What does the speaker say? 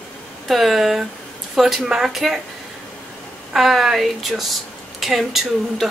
The floating market. I just came to the